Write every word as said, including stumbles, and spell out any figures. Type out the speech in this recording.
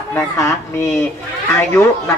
นะคะ มีอายุนะ